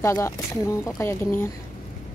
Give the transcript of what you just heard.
Kagak seneng kok kayak ginian.